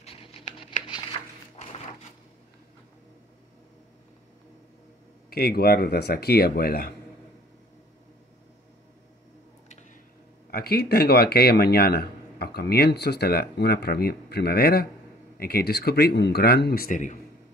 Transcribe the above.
¿Qué guardas aquí, abuela? Aquí tengo aquella mañana, a comienzos de una primavera, en que descubrí un gran misterio.